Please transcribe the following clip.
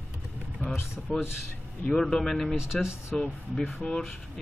Or suppose your domain name is test, so before